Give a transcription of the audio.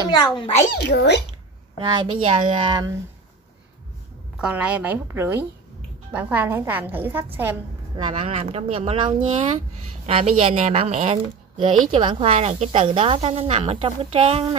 Vòng 7 rưỡi. Rồi bây giờ còn lại 7 phút rưỡi. Bạn Khoa hãy làm thử thách xem là bạn làm trong vòng bao lâu nha. Rồi bây giờ nè, bạn mẹ gợi ý cho bạn Khoa là cái từ đó nó nằm ở trong cái trang.